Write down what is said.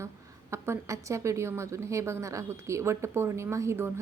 आपण आजच्या व्हिडिओमधून हे बघणार आहोत की वटपौर्णिमा ही दोन.